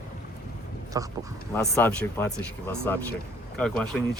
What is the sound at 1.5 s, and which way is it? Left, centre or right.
Speech, centre.